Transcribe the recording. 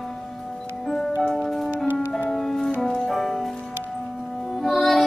What